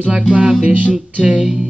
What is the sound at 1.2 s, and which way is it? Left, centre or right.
Music, right.